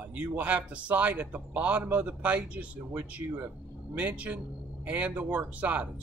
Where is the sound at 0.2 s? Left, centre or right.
Centre.